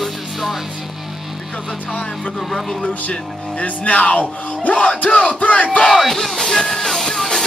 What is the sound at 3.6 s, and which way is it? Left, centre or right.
Music, left.